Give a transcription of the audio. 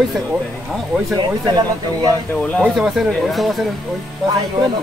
Hoy se va a hacer el premio.